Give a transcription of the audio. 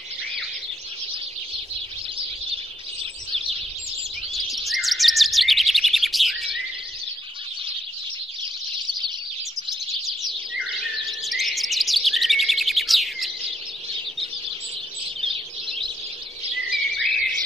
(no speech)